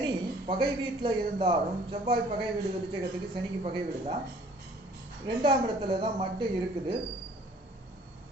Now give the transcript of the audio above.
சனி பகை வீட்டில் இருந்தாலும், செவ்வாய் பகை வீடு விருச்சிகத்துக்கு, சனிக்கு பகை வீடு தான், ரெண்டாம் இடத்துல தான் மட்டும் இருக்குது.